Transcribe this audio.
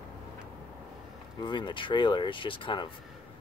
Moving the trailer is just kind of